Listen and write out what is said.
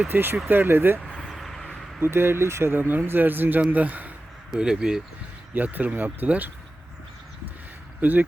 Teşviklerle de bu değerli iş adamlarımız Erzincan'da böyle bir yatırım yaptılar. Özellikle